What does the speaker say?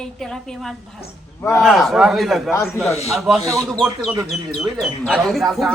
এই তেলাপিয়া মাছ ভাজবো। আর বর্ষা কিন্তু পড়ছে কিন্তু ধীরে ধীরে, বুঝলে? আর যদি খুব।